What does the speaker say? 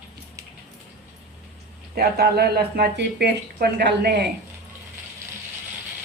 त्यात आलं लसणाची पेस्ट पण घालणे.